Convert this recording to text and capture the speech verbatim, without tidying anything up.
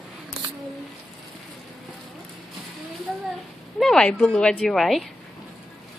Давай, Блу, одевай.